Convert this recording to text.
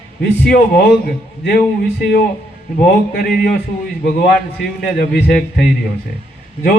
વિષયો ભોગ, જે હું વિષયો ભોગ કરી રહ્યો છું એ ભગવાન શિવને જ અભિષેક થઈ રહ્યો છે. જો.